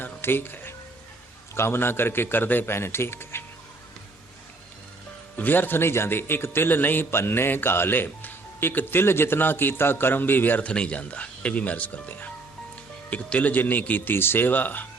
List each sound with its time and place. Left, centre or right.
0.0 s music: left
1.5 s a man's voice: left
5.4 s a man's voice: left
10.7 s speech: centre